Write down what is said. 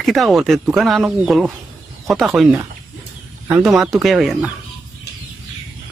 কিতা করতে দোকান আনো গল, কথা কইন না। আমি তো মাত তুকাইয়া পাইয়ার না।